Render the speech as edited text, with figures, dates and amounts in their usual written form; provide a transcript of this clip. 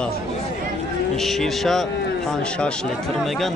Ширша 5-6 литр меган.